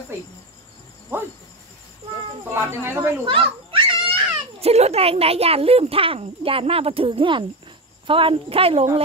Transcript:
10 เฮ้ย สลัดยังไงก็ไม่หลุดนะ สิหลุดได้จั่งใด ย่านลืมทาง ย่านมาบ่ถืกเฮือน เพราะว่าเคยหลงแล